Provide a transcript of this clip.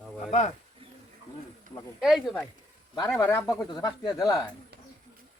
আব্বা। এই যে ভাই। বারে বারে আব্বা কইতেছে 5 টাকা দিলাই।